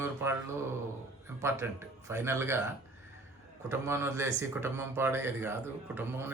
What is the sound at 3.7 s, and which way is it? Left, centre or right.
Speech, centre.